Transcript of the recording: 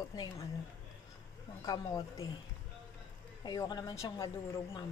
Na yung ano, yung kamote. Ayoko naman siyang madurog, mama.